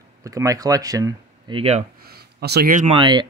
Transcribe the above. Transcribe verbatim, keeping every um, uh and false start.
Look at my collection. There you go. Also, here's my